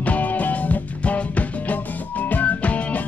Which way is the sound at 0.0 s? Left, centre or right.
Left.